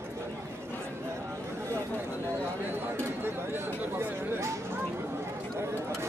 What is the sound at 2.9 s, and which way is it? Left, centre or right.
Speech, right.